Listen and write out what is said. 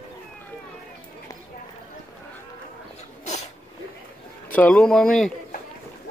Salud, mami.